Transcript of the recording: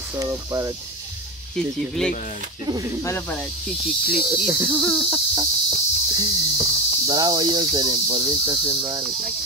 Solo para Chichiflick. Solo para Chichiflick. Bravo Jocelyn, por fin está haciendo algo.